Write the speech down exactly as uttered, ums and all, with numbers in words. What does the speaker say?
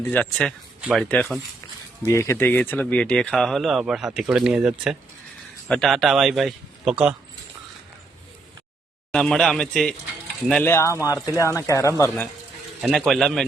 যাচ্ছে বাড়িতে এখন। বিয়ে খেতে গিয়েছিল, বিয়ে টিয়ে খাওয়া হলো, আবার হাতি করে নিয়ে যাচ্ছে। Tata, bye bye পোকা। നമ്മുടെ അമ്മച്ചി ഇന്നലെ ആ മാർത്തിലാണ് കയറാൻ പറഞ്ഞത്, എന്നെ കൊല്ലാൻ വേണ്ടി.